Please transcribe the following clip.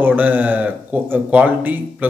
Quality plus.